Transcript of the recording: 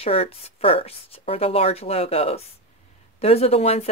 Shirts first, or the large logos. Those are the ones